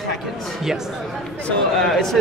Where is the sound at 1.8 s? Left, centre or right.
Centre.